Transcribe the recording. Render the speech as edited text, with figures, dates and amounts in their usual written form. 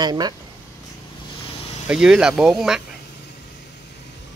Hai mắt. Ở dưới là 4 mắt.